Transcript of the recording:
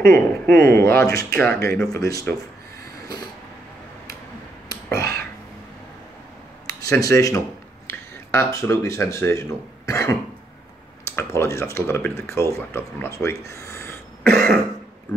I just can't get enough of this stuff. Sensational. Absolutely sensational. Apologies, I've still got a bit of the cold left off from last week.